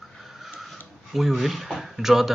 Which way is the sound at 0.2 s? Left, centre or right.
Centre.